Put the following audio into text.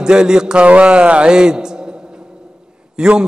لقواعد.